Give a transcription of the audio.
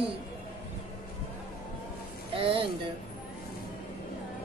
And.